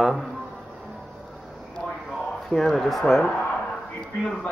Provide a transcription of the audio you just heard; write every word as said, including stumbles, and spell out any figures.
Fiona just went.